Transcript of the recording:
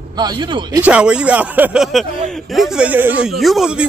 Nah, you do it. He trying to wear you out. He said, yo, you supposed to be.